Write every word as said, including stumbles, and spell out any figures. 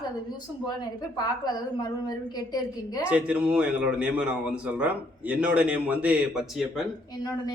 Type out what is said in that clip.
அது வியூஸும் போல நிறைய பேர் பார்க்கல. அதாவது மறுபடியும் மறுபடியும் கேட்டே இருக்கீங்க. சரி, திரும்பவும் எங்களோட நேமை நான் வந்து சொல்கிறேன். என்னோட நேம் வந்து பச்சையப்பன். என்னோட.